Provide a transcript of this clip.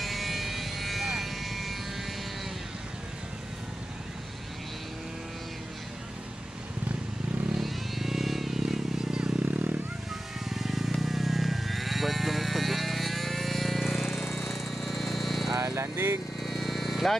Bait lumipad, oh. Landing.